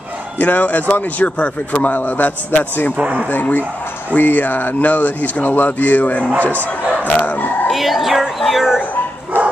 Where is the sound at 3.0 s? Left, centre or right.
Right.